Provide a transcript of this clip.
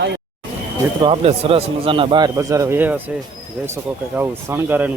મિત્રો, આપણે સરસ મજાના બહાર બજાર આવ્યા છે. જોઈ શકો કે આવું શણગારેલું.